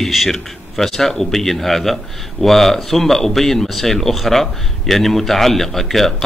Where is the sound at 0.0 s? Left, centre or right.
Centre.